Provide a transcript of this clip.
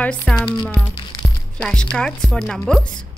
Are some flashcards for numbers.